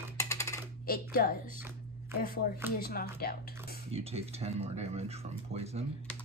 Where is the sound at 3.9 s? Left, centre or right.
Centre.